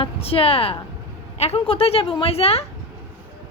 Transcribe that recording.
আচ্ছা, এখন কোথায় যাবে উমাইজা?